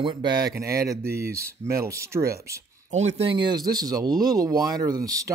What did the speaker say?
I went back and added these metal strips. Only thing is, this is a little wider than stock.